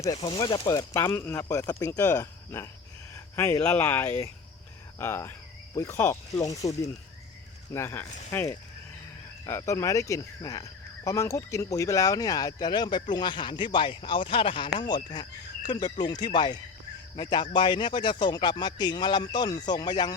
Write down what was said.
เสร็จผมก็จะเปิดปั๊มนะเปิดสปริงเกอร์นะ ให้ละลาย ปุ๋ยคอกลงสู่ดิน นะฮะให้ ต้นไม้ได้กินนะฮะพอมังคุดกินปุ๋ยไปแล้วเนี่ยจะเริ่มไปปรุงอาหารที่ใบ เอาธาตุอาหารทั้งหมดนะฮะขึ้นไปปรุงที่ใบ นะจากใบเนี่ยก็จะส่งกลับมากิ่งมาลำต้น ส่งมายัง